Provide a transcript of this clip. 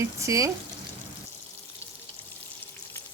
দিচ্ছি।